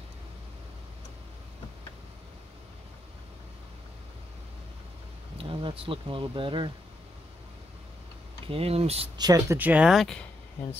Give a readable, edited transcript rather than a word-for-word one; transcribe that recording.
Now that's looking a little better. Okay, let me check the jack and